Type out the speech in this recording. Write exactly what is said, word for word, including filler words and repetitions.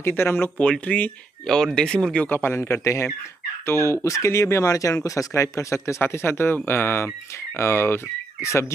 की तरह हम लोग पोल्ट्री और देसी मुर्गियों का पालन करते हैं, तो उसके लिए भी हमारे चैनल को सब्सक्राइब कर सकते हैं। साथ ही साथ सब्जी।